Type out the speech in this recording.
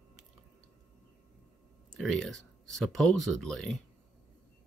There he is. Supposedly.